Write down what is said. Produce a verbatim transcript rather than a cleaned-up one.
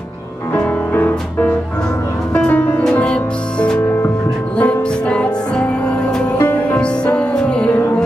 Lips, lips that say, say.